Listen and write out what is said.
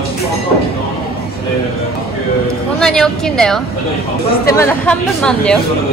こんなに大きいんだよ。そしてまだ半分もあんだよ。